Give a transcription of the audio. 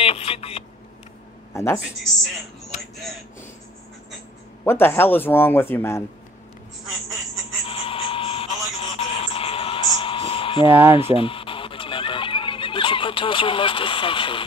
And that's 50 Cent, I like that. What the hell is wrong with you, man? I like a little bit of everything. Yeah, I understand. Rewards member, which you put towards your most essential.